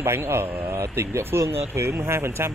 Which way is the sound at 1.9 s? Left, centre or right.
Right.